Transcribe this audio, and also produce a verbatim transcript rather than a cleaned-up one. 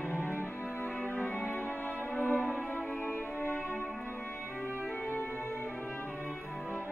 (no speech)